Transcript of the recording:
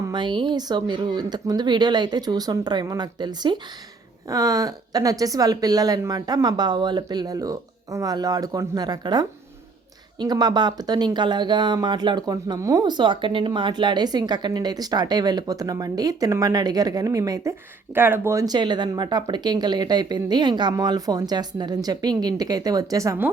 అమ్మాయి. సో మీరు ఇంతకుముందు వీడియోలో అయితే చూసుంటారేమో నాకు తెలిసి. తను వచ్చేసి వాళ్ళ పిల్లలు అనమాట, మా బావ వాళ్ళ పిల్లలు, వాళ్ళు ఆడుకుంటున్నారు అక్కడ. ఇంకా మా బాపతో ఇంకా అలాగా మాట్లాడుకుంటున్నాము. సో అక్కడ నుండి మాట్లాడేసి ఇంకా అక్కడ నుండి అయితే స్టార్ట్ అయ్యి వెళ్ళిపోతున్నామండి. తినమని అడిగారు కానీ మేమైతే ఇంకా ఆడ భోజనం చేయలేదన్నమాట. అప్పటికే ఇంకా లేట్ అయిపోయింది. ఇంకా అమ్మ వాళ్ళు ఫోన్ చేస్తున్నారని చెప్పి ఇంక ఇంటికైతే వచ్చేసాము.